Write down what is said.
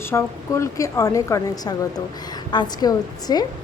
সকলকে অনেক অনেক স্বাগত। আজকে হচ্ছে